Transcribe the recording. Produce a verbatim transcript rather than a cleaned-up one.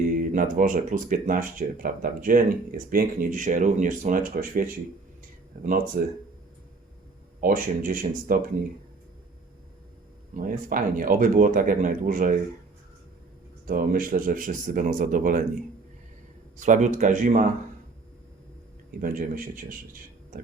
Na dworze plus piętnaście, prawda, w dzień. Jest pięknie. Dzisiaj również słoneczko świeci. W nocy osiem dziesięć stopni. No jest fajnie. Oby było tak jak najdłużej. To myślę, że wszyscy będą zadowoleni. Słabiutka zima i będziemy się cieszyć.